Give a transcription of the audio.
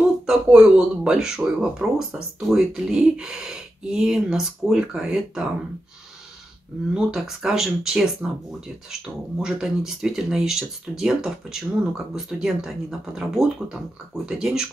Вот такой вот большой вопрос, а стоит ли и насколько это, ну, так скажем, честно будет, что, может, они действительно ищут студентов, почему, ну, как бы студенты, они на подработку, там, какую-то денежку.